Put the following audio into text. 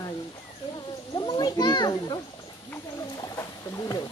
Lumangoy ka! Sa bulo.